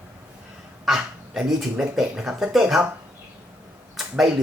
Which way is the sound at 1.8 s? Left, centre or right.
Centre.